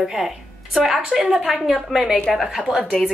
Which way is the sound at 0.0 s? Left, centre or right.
Centre.